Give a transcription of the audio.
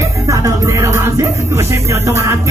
나는 그대로 밤새 90년 동안 함께.